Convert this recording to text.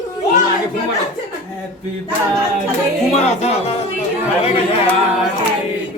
আগে ফু মারো। Happy birthday. ফু মারো, ফু মারো।